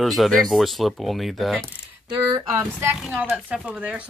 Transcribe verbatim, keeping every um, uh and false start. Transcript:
There's that invoice slip. We'll need that. Okay. They're um, stacking all that stuff over there. So.